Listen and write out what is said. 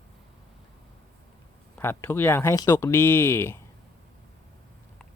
ผัดทุกอย่างให้สุกดี